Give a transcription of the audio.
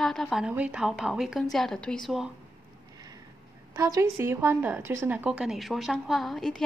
他反而会逃跑，会更加的退缩。他最喜欢的就是能够跟你说上话，一天。